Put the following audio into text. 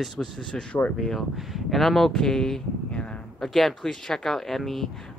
This was just a short video, and I'm okay. And again, please check out Emmie.